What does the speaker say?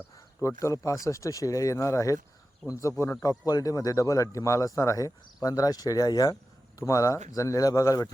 Total 65 शेळ्या येणार आहेत. उंच पूर्ण टॉप क्वालिटीमध्ये डबल हड्डी माल असणार आहे. 15 शेळ्या ह्या तुम्हाला जनलेल्या बघायला भेटणार.